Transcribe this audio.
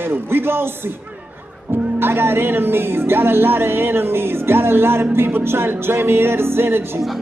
And we gon' see. I got enemies, got a lot of enemies, got a lot of people trying to drain me of this energy.